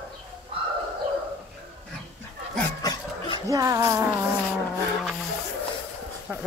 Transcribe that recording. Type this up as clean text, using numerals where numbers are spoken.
Ja.